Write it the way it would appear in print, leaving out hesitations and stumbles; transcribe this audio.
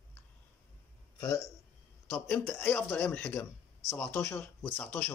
طب إمتى إيه أفضل أيام الحجامة؟ 17 و19.